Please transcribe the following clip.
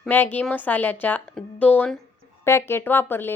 Maggi मसाल्याच्या 2 packet वापरले.